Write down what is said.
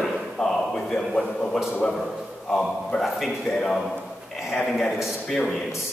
With them whatsoever. But I think that having that experience.